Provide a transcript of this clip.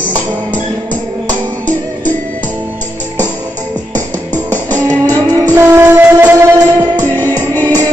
Em ơi tình yêu.